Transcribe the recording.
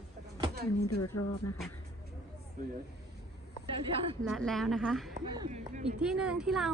อันนี้โดยรอบนะคะ และแล้วนะคะ อีกที่หนึ่งที่เรา